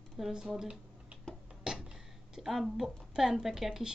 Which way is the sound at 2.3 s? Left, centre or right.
Centre.